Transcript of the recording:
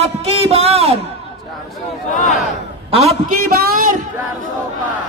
आपकी बार, आपकी बार.